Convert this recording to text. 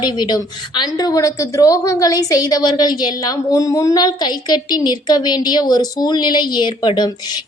மாறிவிடும். அன்று உனக்கு துரோகங்களை செய்தவர்கள் எல்லாம் உன் முன்னால் கைகட்டி நிற்க வேண்டிய ஒரு சூழ்நிலை ஏற்படும்.